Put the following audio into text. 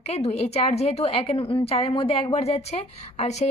2। এই 4 যেহেতু 4-এর মধ্যে একবার যাচ্ছে, আর সেই